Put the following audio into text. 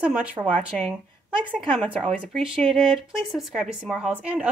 So much for watching. Likes and comments are always appreciated. Please subscribe to see more hauls and